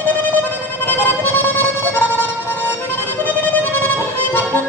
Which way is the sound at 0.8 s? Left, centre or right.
Left.